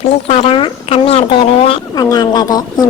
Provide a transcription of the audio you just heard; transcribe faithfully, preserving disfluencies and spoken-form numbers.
புளிக்காரம் கம்மியாக எடுத்துக்கிறது கொஞ்சம் நல்லது. நீங்கள்.